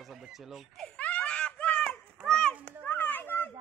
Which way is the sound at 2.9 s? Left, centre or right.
Left.